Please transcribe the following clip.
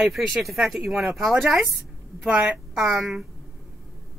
I appreciate the fact that you want to apologize, but